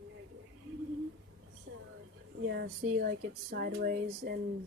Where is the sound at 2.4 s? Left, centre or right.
Right.